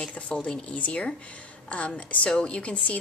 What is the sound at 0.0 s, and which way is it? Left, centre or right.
Chopping, centre.